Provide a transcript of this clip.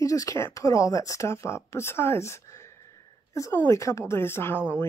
You just can't put all that stuff up. Besides, it's only a couple days to Halloween.